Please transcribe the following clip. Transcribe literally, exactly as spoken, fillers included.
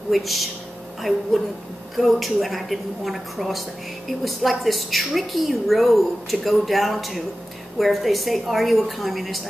Which I wouldn't go to, and I didn't want to cross. It was like this tricky road to go down to, where if they say, "Are you a communist?"